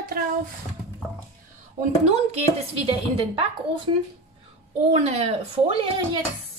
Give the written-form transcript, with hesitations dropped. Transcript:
Drauf. Und nun geht es wieder in den Backofen, ohne Folie jetzt.